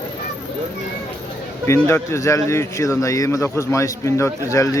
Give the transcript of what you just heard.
1453 yılında 29 Mayıs 1453.